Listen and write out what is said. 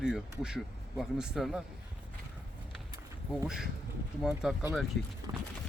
Diyor kuşu. Bakın ısrarla. Bu kuş duman takkalı erkek.